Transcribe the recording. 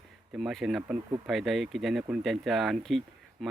ते माशांना पण खूप फायदा आहे की जेणेकरून त्यांचा आणखी.